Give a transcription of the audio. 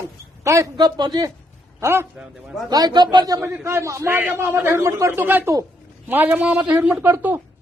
काय गप म्हणजे? हा, काय गप म्हणजे? म्हणजे काय, माझ्या मामाचा हेल्मेट करतो काय तू? माझ्या मामाचा हेल्मेट करतो?